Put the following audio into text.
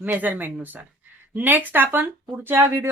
मेजरमेंटनुसार. Next आपण पुढच्या video.